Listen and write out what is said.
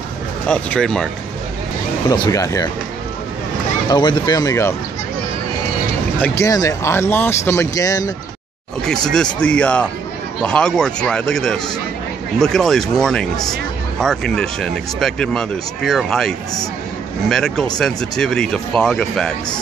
Oh, it's a trademark. What else we got here? Oh, where'd the family go? Again, I lost them again. Okay, so this, the Hogwarts ride. Look at this. Look at all these warnings. Heart condition, expectant mothers, fear of heights, medical sensitivity to fog effects.